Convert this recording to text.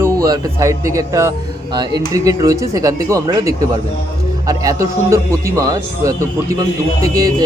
একটা সাইড থেকে একটা এন্ট্রি গেট রয়েছে, সেখান থেকেও আপনারা দেখতে পারবেন। আর এত সুন্দর প্রতিমা, তো প্রতিমা আমি দূর থেকে।